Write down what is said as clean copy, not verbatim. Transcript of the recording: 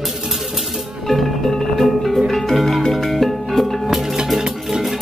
(no speech)